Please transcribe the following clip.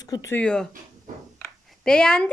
Kutuyu. Beğendin.